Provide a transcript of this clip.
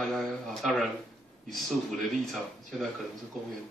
大家啊，当然以市府的立场，现在可能是公园。